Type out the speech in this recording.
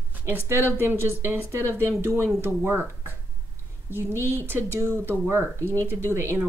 Instead of them doing the work. You need to do the work. You need to do the inner